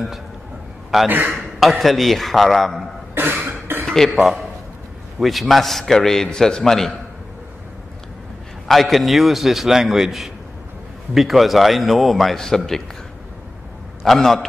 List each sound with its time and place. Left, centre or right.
1.0 s a man's voice: right
1.3 s a man's voice: centre
3.4 s throat clearing: right
3.8 s a man's voice: centre
8.6 s a man's voice: centre
14.0 s a man's voice: centre